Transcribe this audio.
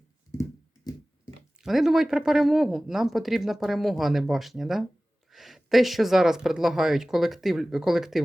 Вони думають про перемогу. Нам потрібна перемога, а не башня. Да? Те, що зараз предлагають колектив.